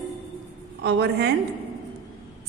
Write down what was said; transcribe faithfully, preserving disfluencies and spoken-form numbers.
Overhand.